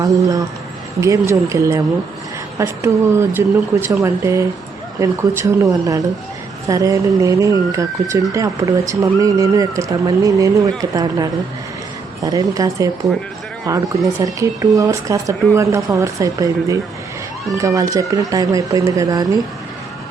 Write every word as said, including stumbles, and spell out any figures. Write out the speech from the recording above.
మాల్లో గేమ్ జోన్కి వెళ్ళాము. ఫస్ట్ జున్ను కూర్చోమంటే నేను కూర్చోను అన్నాడు. సరే అని నేనే ఇంకా కూర్చుంటే అప్పుడు వచ్చి మమ్మీ నేను ఎక్కుతా, మమ్మీ నేను ఎక్కుతా అన్నాడు. సరే అని కాసేపు ఆడుకునేసరికి టూ అవర్స్ కాస్త two and half hours అయిపోయింది. ఇంకా వాళ్ళు చెప్పిన టైం అయిపోయింది కదా అని.